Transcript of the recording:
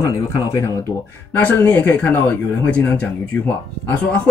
上你会看到非常的多。那甚至你也可以看到有人会经常讲一句话啊，说啊。